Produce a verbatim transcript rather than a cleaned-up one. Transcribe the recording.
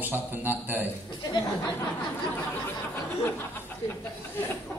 Happened that day.